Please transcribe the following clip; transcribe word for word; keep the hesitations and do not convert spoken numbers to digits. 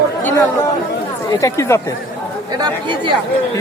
কিনার লোক। এটা কি জাতের? এটা ফিজিয়া।